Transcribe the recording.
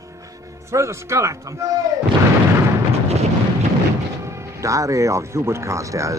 Throw the skull at them. No! Diary of Hubert Carstairs.